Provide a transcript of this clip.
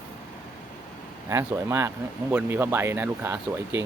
นะสวยมากข้างบนมีผ้าใบนะลูกค้าสวยจริง